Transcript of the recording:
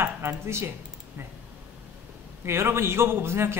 라는 뜻이에요. 네. 그러니까 여러분이 이거 보고 무슨 생각해야